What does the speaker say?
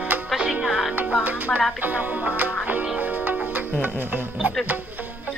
Kasi nga, di ba, malapit na ako maano dito.